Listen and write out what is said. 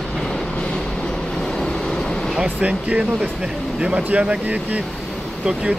8000系のですね、出町柳行き特急。